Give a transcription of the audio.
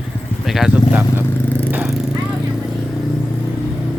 แม่ค้าส้มตำครับ